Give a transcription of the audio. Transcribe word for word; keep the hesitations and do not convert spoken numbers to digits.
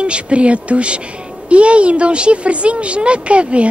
Pretos e ainda uns chifrezinhos na cabeça.